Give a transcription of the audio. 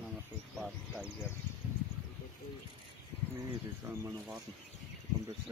National Park Tiger. Nee, die sollen mal noch warten. Da kommt jetzt.